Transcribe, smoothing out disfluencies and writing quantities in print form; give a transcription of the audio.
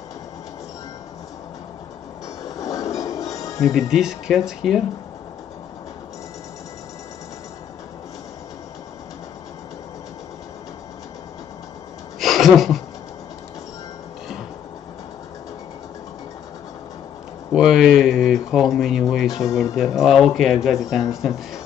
Maybe these cats here? Wait, how many ways over there? Oh, okay, I got it, I understand.